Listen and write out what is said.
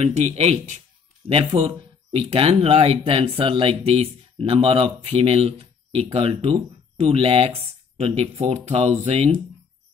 28. Therefore, we can write the answer like this: number of female equal to 2,24,000.